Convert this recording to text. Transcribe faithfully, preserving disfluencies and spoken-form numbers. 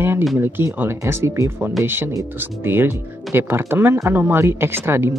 Yang dimiliki oleh S C P Foundation itu sendiri. Departemen Anomali Ekstra.